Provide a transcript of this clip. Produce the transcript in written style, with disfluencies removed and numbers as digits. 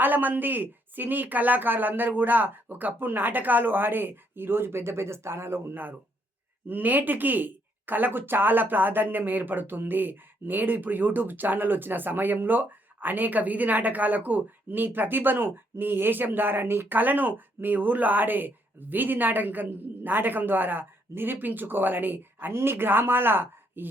చాలామంది సినీ కళాకారులందరూ కూడా ఒకప్పుడు నాటకాలు ఆడే ఈరోజు పెద్ద పెద్ద స్థానాల్లో ఉన్నారు. నేటికి కళకు చాలా ప్రాధాన్యం ఏర్పడుతుంది. నేడు ఇప్పుడు యూట్యూబ్ ఛానల్ వచ్చిన సమయంలో అనేక వీధి నాటకాలకు నీ ప్రతిభను, నీ వేషం ద్వారా నీ కళను మీ ఊర్లో ఆడే వీధి నాటకం ద్వారా నిరూపించుకోవాలని అన్ని గ్రామాల.